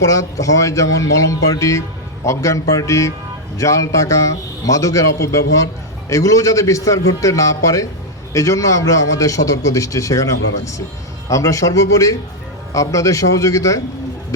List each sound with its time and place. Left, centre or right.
0.0 s a man's voice: left
11.3 s a man's voice: left